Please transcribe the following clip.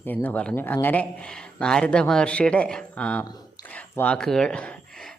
എന്ന് പറഞ്ഞു. അങ്ങനെ നാരദ മഹർഷിയുടെ ആ വാക്കുകൾ.